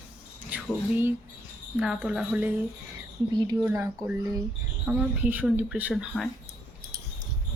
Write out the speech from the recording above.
ছবি না তোলা হলে, ভিডিও না করলে আমার ভীষণ ডিপ্রেশন হয়।